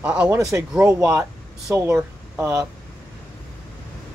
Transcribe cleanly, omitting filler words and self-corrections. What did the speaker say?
I want to say Growatt solar.